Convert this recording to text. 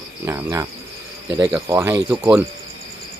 งามงาม จะได้ก็ขอให้ทุกคน